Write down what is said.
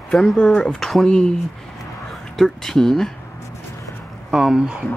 November of 2013,